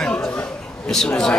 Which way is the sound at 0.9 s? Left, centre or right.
Centre.